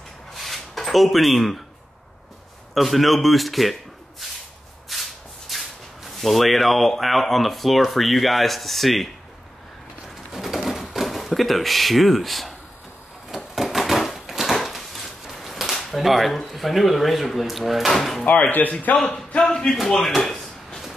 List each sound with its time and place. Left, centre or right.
0.3 s rub: centre
2.7 s speech: centre
4.9 s shuffle: centre
6.0 s speech: centre
10.0 s bird: centre
10.9 s speech: centre
13.3 s a sound: centre
15.8 s speech: centre
18.2 s speech: left
18.5 s a man's voice: left
19.4 s a man's voice: centre
20.0 s drawer open or close: centre